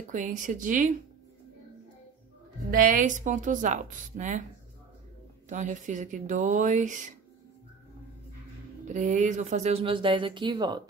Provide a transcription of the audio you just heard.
Sequência de 10 pontos altos, né? Então, eu já fiz aqui 2, 3, vou fazer os meus 10 aqui e volto.